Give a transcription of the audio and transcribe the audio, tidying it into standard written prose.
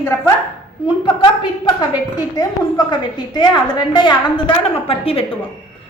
முன்பக்கம் பின்பக்கம் வெட்டிட்டு முன்பக்கம் வெட்டிட்டு அது ரெண்டையும் அளந்து தான் நம்ம பட்டி வெட்டுவோம்.